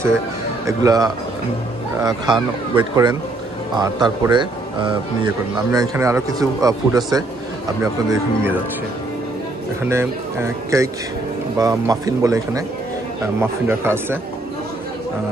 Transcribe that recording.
এগুলা খান, ওয়েট করেন, আর তারপরে আপনি ইয়ে করেন। আমি এখানে আরও কিছু ফুড আছে, আমি আপনাদের এখানে নিয়ে যাচ্ছি। এখানে কেক বা মাফিন বলে, এখানে মাফিন রাখা আছে।